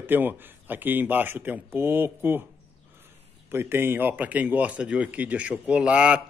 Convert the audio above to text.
Aqui embaixo tem um pouco. Depois tem, ó, para quem gosta de orquídea chocolate.